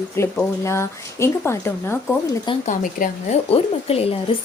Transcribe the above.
போகலாம். எங்கே பார்த்தோம்னா கோவிலில் தான் காமிக்கிறாங்க. ஒரு மக்கள் எல்லாரும்.